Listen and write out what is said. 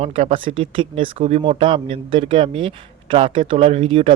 Capacity thickness খুবই মোটা। আপনাদেরকে আমি ট্রাকে তোলার ভিডিওটা।